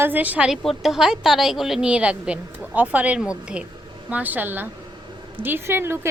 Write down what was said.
শাড়ি পরতে হয় তারা এগুলো নিয়ে রাখবেন অফারের মধ্যে। মাশাআল্লাহ, ডিফারেন্ট লুকের।